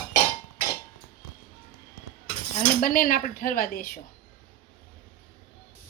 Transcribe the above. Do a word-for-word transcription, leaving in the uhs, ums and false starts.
અને બંનેને આપણે ઠરવા દેશું.